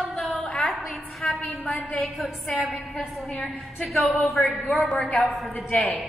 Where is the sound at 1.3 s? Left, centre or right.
Left.